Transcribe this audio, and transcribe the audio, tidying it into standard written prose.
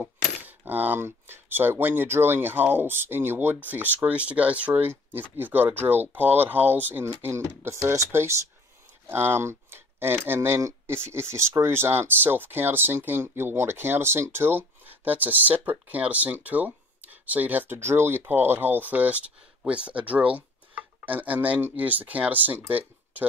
So when you're drilling your holes in your wood for your screws to go through, you've got to drill pilot holes in the first piece. And then if your screws aren't self-countersinking, you'll want a countersink tool. That's a separate countersink tool. So you'd have to drill your pilot hole first with a drill and then use the countersink bit.